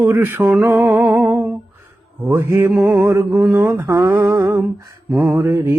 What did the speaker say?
শোনো ওহে মোর গুণধাম, মোর।